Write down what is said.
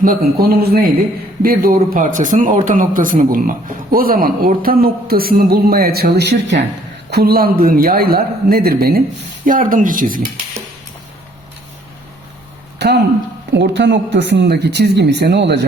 Bakın konumuz neydi? Bir doğru parçasının orta noktasını bulma. O zaman orta noktasını bulmaya çalışırken kullandığım yaylar nedir benim? Yardımcı çizgi. Tam orta noktasındaki çizgim ise ne olacak?